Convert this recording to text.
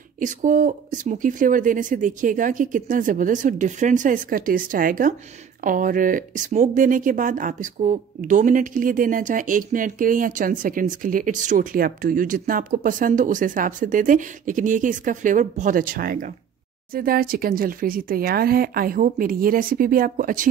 इसको smoky flavour देने से देखिएगा कि कितना ज़बरदस्त और डिफरेंट सा इसका टेस्ट आएगा। और स्मोक देने के बाद आप इसको 2 मिनट के लिए देना चाहें, 1 मिनट के लिए या चंद सेकंड्स के लिए, it's totally up to you, जितना आपको पसंद हो उस हिसाब से दे दें, लेकिन ये कि इसका फ्लेवर बहुत अच्छा आएगा। मज़ेदार चिकन जलफ्रेजी तैयार है। I hope मेरी ये रेसिपी भी आपको अच्छी।